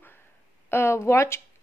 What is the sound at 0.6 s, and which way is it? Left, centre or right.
Speech, left.